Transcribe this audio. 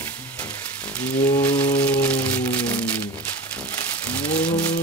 Whoa. Whoa.